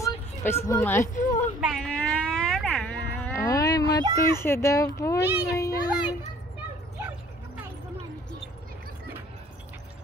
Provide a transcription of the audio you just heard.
Поснимай. Ой, Матуся довольная.